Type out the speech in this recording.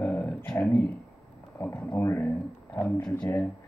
权力和普通人他们之间。